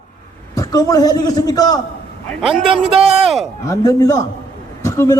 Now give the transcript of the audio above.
특검을 해야 되겠습니까? 안 됩니다. 안 됩니다. 특검이라는.